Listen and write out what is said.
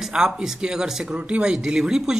आप इसके अगर security wise delivery